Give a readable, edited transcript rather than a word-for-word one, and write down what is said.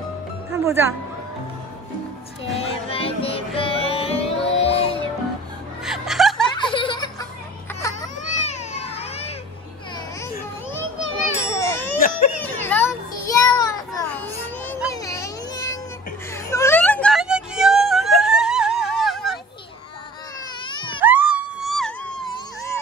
한번 보자. 제발 제발. 너무 귀여워서. 놀라는 거 아니야, 귀여워.